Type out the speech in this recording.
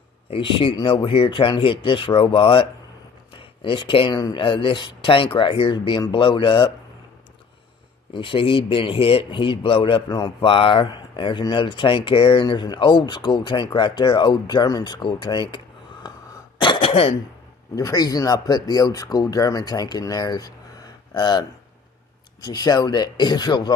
He's shooting over here trying to hit this robot. This cannon, this tank right here is being blowed up. You see he's been hit. He's blowed up and on fire. There's another tank here, and there's an old school tank right there, old German school tank. And the reason I put the old school German tank in there is to show that Israel's